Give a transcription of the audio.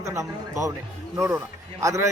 ಅಂತ ನಮ್ಮ ಭಾವನೆ. ನೋಡೋಣ. ಆದರೆ.